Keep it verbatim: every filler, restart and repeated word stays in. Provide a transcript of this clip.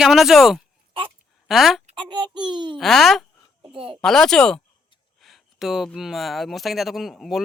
কেমন আছো? হ্যাঁ হ্যাঁ, ভালো আছো তো? উম, আহ, মোস্তাক কিন্তু এতক্ষণ বললো।